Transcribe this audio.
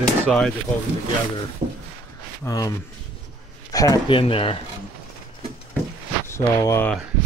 Inside that hold them together, packed in there. So.